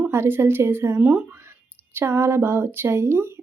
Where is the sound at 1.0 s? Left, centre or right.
Centre.